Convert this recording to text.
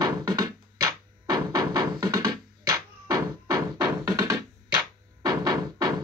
(no speech)